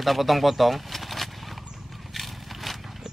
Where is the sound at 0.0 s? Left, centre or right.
Centre.